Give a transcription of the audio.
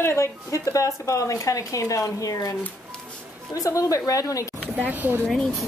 I like hit the basketball and then kind of came down here, and it was a little bit red when it the backboard or anything.